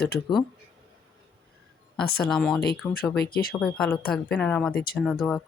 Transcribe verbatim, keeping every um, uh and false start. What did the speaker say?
এতটুকু। আসসালামু আলাইকুম সবাইকে, সবাই ভালো থাকবেন আর আমাদের জন্য দোয়া।